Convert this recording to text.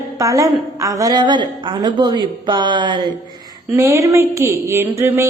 பலன் அவரவர் அனுபவிப்பார். நேர்மைக்கு என்றுமே.